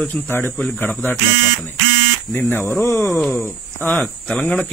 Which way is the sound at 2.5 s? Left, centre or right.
Left.